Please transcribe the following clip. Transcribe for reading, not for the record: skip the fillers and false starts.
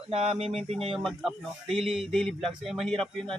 Na may maintain niya yung mag-up, no? Daily vlogs. Eh, mahirap yun.